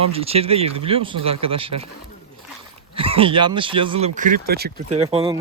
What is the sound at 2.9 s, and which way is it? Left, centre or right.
Speech, centre.